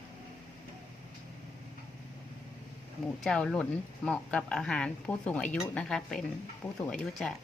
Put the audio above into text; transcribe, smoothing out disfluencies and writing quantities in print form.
หมูเจ้าหล่นเหมาะกับอาหารผู้สูงอายุนะคะ เป็นผู้สูงอายุจะ